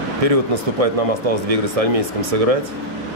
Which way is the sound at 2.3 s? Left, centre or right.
Right.